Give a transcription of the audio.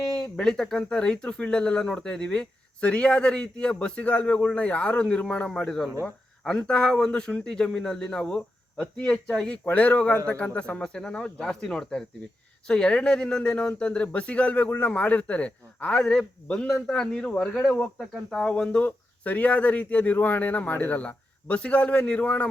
ಬೆಳಿತಕ್ಕಂಥ ರೈತರು ಫೀಲ್ಡಲ್ಲೆಲ್ಲ ನೋಡ್ತಾ ಇದೀವಿ, ಸರಿಯಾದ ರೀತಿಯ ಬಸಿಗಾಲುವೆಗಳನ್ನ ಯಾರು ನಿರ್ಮಾಣ ಮಾಡಿರಲ್ವೋ ಅಂತಹ ಒಂದು ಶುಂಠಿ ಜಮೀನಲ್ಲಿ ನಾವು ಅತಿ ಹೆಚ್ಚಾಗಿ ಕೊಳೆ ರೋಗ ಅಂತಕ್ಕಂಥ ಸಮಸ್ಯೆನ ನಾವು ಜಾಸ್ತಿ ನೋಡ್ತಾ ಇರ್ತೀವಿ. ಸೊ ಎರಡನೇದು ಇನ್ನೊಂದೇನು ಅಂತಂದ್ರೆ, ಬಸಿಗಾಲುವೆಗಳನ್ನ ಮಾಡಿರ್ತಾರೆ, ಆದ್ರೆ ಬಂದಂತಹ ನೀರು ಹೊರಗಡೆ ಹೋಗ್ತಕ್ಕಂತಹ ಒಂದು ಸರಿಯಾದ ರೀತಿಯ ನಿರ್ವಹಣೆಯನ್ನ ಮಾಡಿರಲ್ಲ. ಬಸಿಗಾಲುವೆ ನಿರ್ವಹಣೆ.